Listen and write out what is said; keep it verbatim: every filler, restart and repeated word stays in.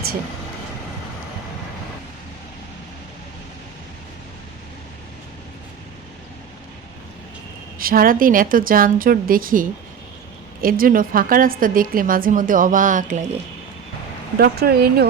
সারাদিন এত যানজট দেখি, এর জন্য ফাঁকা রাস্তা দেখলে মাঝে মধ্যে অবাক লাগে। ডক্টর ইউনূস।